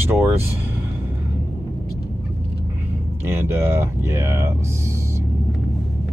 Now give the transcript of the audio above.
Stores. And yeah, it was.